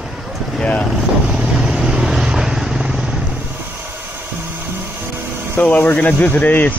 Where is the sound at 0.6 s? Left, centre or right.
Left.